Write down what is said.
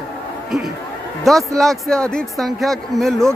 10 लाख से अधिक संख्या में लोग।